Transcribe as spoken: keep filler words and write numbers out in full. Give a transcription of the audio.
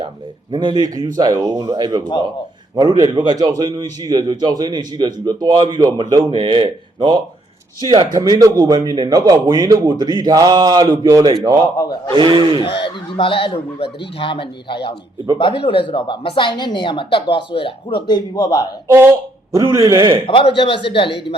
မလဲနည်းနည်းလေးဂရုစိုက်အောင်လို့အဲ့ဘက်ကိုနော်ငါတို့တွေဒီဘက်ကကျောက်စိမ်းတွင်းရှိတယ်ဆိုကျောက်စိမ်းတွေရှိတယ်ဆိုတော့သွားပြီးတော့မလုံးနဲ့နော်ရှေ့ကထမင်းထုပ်ကိုပဲမြင်တယ်နောက်ကဝါးရင်းထုပ်ကိုသတိထားလို့ပြောလိုက်နော် ဟုတ်ကဲ့ အေး အဲဒီဒီမှာလည်းအဲ့လိုမျိုးပဲသတိထားမှနေထားရောက်နေဘာဖြစ်လို့လဲဆိုတော့ဗမဆိုင်တဲ့နေရာမှာတက်သွားဆွဲတာအခုတော့သေပြီပေါ့ဗျာ။ အော်ဘယ်သူတွေလဲ။ အဘတို့ကျက်ဘက်စစ်တပ်လေဒီမှာ။